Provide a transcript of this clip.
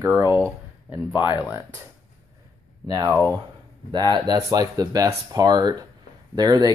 Girl and Violet. Now, that's like the best part. There they